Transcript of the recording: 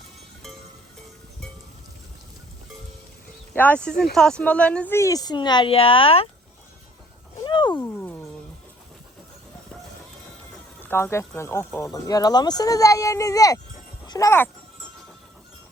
Ya sizin tasmalarınızı yesinler ya. No. Kavga etmeyin oh oğlum. Yaralamışsınız her yerinizi. Şuna bak.